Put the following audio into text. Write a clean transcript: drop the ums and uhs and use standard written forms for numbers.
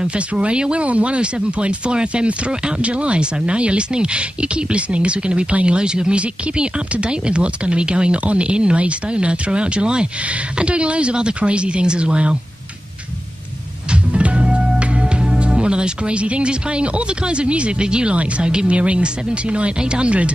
Festival Radio. We're on 107.4 FM throughout July. So now you're listening, you keep listening because we're going to be playing loads of good music, keeping you up to date with what's going to be going on in Maidstone throughout July and doing loads of other crazy things as well. One of those crazy things is playing all the kinds of music that you like. So give me a ring, 729 800.